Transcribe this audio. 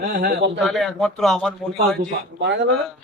তাহলে একমাত্র আমার মনে হয় যে।